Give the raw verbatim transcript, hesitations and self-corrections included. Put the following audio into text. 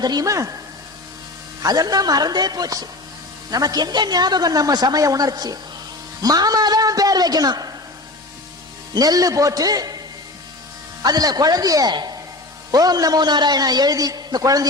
தெரியுமா? அதெல்லாம் மறந்தே போச்சு. நமக்கு எங்க ஞாபகம் நம்ம சமய உணர்ச்சி? மாமா தான் பேர் வைக்கணும். நெல்லு போட்டு அதுல குழந்தைய ஓம் நமோ நாராயணா எழுதி இந்த குழந்தைய.